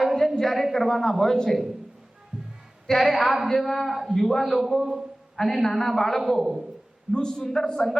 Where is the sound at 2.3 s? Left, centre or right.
Centre.